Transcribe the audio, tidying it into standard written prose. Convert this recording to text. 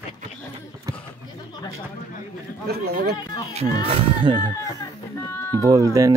Ball den.